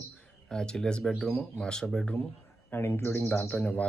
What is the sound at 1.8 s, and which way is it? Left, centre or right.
Speech, centre.